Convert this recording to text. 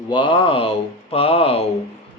Wow, paw.